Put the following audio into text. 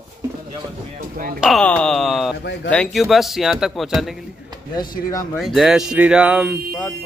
Thank you बस यहाँ तक पहुँचाने के लिए। जय श्री राम भाई। जय श्री राम।